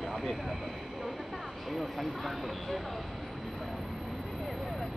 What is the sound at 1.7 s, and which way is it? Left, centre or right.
Speech, centre.